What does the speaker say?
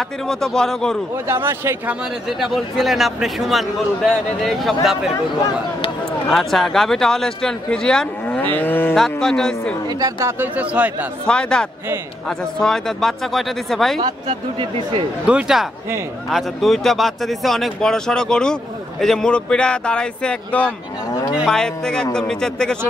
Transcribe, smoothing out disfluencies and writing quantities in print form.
হাতির মতো বড় গরু। ও আমার সেই খামারে যেটা বলছিলেন আপনি সমান গরু দেন, এই সব দাপের গরু আমার। আচ্ছা, গাভীটা হলস্টেইন ফ্রিজিয়ান। দাঁত কয়টা হয়েছে? এটার দাঁত হয়েছে 6 দাঁত। 6 দাঁত? হ্যাঁ। আচ্ছা, 6 দাঁত। বাচ্চা কয়টা দিছে ভাই? বাচ্চা দুটি দিছে। দুইটা? হ্যাঁ। আচ্ছা, দুইটা বাচ্চা দিছে। অনেক বড় সড়ো গরু। এই যে মুরব্বীরা দাঁড়াইছে একদম পায়ের থেকে একদম নিচের থেকে শুরু।